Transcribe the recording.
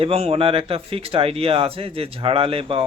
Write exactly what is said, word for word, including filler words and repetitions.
এবং ওনার একটা fixed idea আছে যে ঝাড়ালে বা।